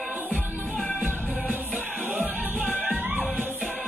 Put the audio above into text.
Who run the world? Girls. Who run the world? Girls.